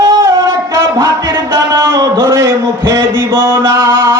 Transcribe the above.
একটা ভাতের দানাও ধরে মুখে দিব না।